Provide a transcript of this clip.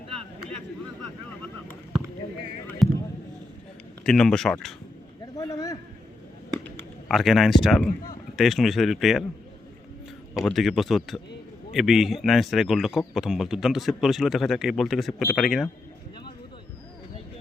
3 নম্বর shot, RK 9 star, 23 নম্বর player. অপরদিকে প্রস্তুত AB 9 স্টারের গোলরক্ষক। প্রথম বল দুর্দান্ত সেভ করেছিল, দেখা যাক এই বল থেকে সেভ করতে পারে কিনা।